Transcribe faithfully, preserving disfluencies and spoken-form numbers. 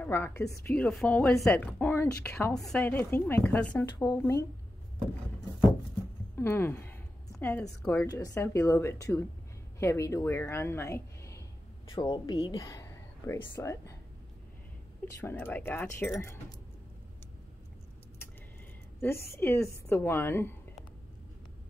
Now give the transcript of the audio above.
That rock is beautiful. What is that? Orange calcite, I think my cousin told me. Mm, that is gorgeous. That'd be a little bit too heavy to wear on my troll bead bracelet. Which one have I got here? This is the one.